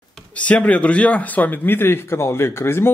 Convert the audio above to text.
Всем привет, друзья! С вами Дмитрий, канал Lego Crazy.